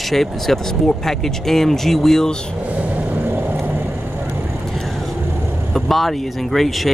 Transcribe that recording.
Shape. It's got the sport package AMG wheels. The body is in great shape.